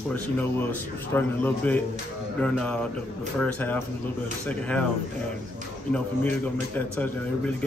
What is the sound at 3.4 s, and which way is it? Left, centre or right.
A man's voice, centre.